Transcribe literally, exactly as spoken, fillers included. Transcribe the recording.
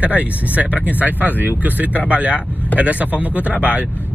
Era isso. Isso é para quem sabe fazer. O que eu sei trabalhar é dessa forma que eu trabalho.